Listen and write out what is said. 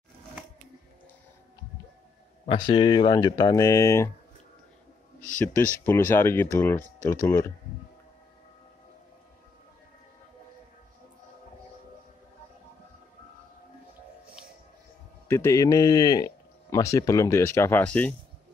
Masih lanjutane situs Bulusari gitu, dulur. Titik ini masih belum diekskavasi.